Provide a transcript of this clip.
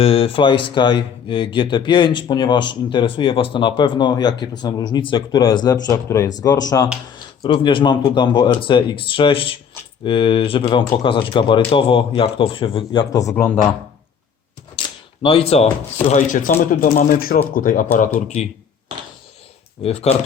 FlySky GT5, ponieważ interesuje Was to na pewno, jakie tu są różnice, która jest lepsza, która jest gorsza. Również mam tu Dumbo RC X6, żeby Wam pokazać gabarytowo, jak to wygląda. No i co? Słuchajcie, co my tu mamy w środku tej aparaturki? W